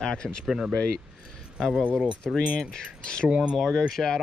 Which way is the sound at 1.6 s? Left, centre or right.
Centre.